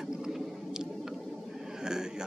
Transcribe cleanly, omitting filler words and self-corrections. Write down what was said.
原。